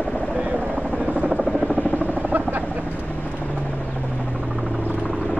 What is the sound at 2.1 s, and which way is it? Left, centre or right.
Helicopter, right.